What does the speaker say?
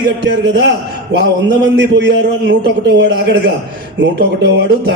కట్టారు కదా, 100 మంది పోయారు అని 101వ వాడు ఆగడుగా. 101వ వాడు.